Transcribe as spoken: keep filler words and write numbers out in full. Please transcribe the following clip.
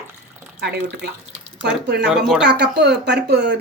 அப்படியே விட்டுக்கலாம். பருப்பு நம்ம முக்கால் கப்பு பருப்பு.